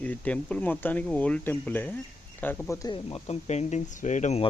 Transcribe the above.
ఇది టెంపుల్ మొత్తానికి ఓల్డ్ టెంపులే, కాకపోతే మొత్తం పెయింటింగ్స్ వేయడం వల్ల.